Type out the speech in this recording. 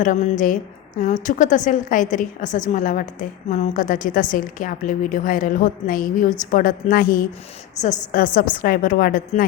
खरं म्हणजे चुकत असेल काहीतरी असंच मला वाटते. म्हणून कदाचित असेल की आपले व्हिडिओ व्हायरल होत नाही, व्ह्यूज पडत नाही, सबस्क्रायबर वाढत नाही.